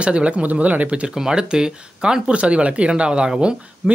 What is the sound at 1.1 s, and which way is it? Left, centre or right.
Speech, centre.